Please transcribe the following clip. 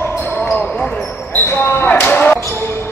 O, dobry.